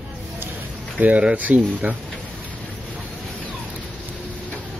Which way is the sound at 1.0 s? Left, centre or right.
Right.